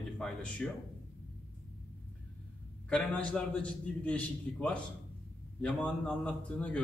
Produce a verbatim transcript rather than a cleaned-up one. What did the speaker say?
Paylaşıyor. Karenajlarda ciddi bir değişiklik var. Yamaha'nın anlattığına göre.